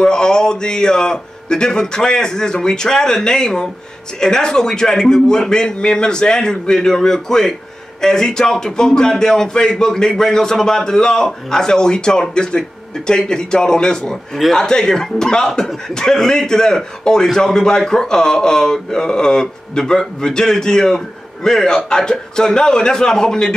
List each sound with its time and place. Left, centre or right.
0.0 s speech: centre